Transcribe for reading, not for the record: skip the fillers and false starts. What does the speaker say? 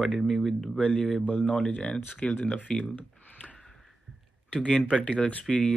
Provided me with valuable knowledge and skills in the field. To gain practical experience.